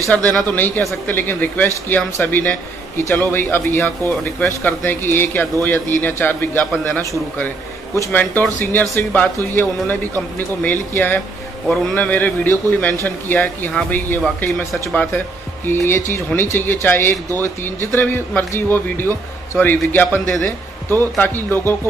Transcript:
Pressure देना तो नहीं कह सकते, लेकिन रिक्वेस्ट किया हम सभी ने कि चलो भाई अब यहाँ को रिक्वेस्ट करते हैं कि 1 या 2 या 3 या 4 विज्ञापन देना शुरू करें। कुछ मेंटोर सीनियर से भी बात हुई है, उन्होंने भी कंपनी को मेल किया है और उन्होंने मेरे वीडियो को भी मेंशन किया है कि हाँ भाई ये वाकई में सच बात है कि ये चीज़ होनी चाहिए, चाहे 1 2 3 जितने भी मर्जी वो वीडियो सॉरी विज्ञापन दे दें, तो ताकि लोगों को।